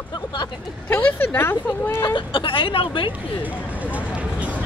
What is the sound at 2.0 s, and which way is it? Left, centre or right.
Speech, left.